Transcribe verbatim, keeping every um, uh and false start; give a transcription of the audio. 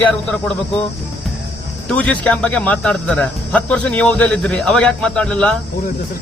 ಯಾರು ಉತ್ತರ ಕೊಡಬೇಕು? Two G scam ಬಗ್ಗೆ ಮಾತನಾಡ್ತಿದ್ದಾರೆ. ಹತ್ತು ವರ್ಷ ನೀವು ಅವಧಿಯಲ್ಲಿ ಇದ್ರಿ, ಅವಾಗ ಯಾಕೆ ಮಾತನಾಡಲಿಲ್ಲ?